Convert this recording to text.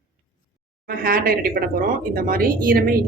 நம்ம hair dye ready பண்ண போகிறோம். இந்த மாதிரி ஈரமே.